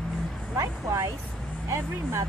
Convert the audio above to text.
Likewise, every mother.